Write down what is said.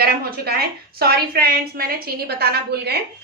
गर्म हो चुका है। सॉरी फ्रेंड्स, मैंने चीनी बताना भूल गए।